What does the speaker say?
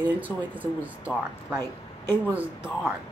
Into it because it was dark. Like, it was dark.